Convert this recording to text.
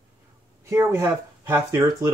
Here we have half the Earth lit